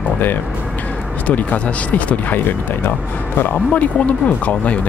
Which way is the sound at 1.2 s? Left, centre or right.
Left.